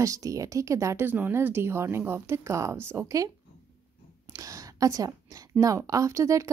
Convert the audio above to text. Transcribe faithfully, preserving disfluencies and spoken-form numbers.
बचती है, ठीक है। That is known as dehorning of the calves, okay. अच्छा, now after that.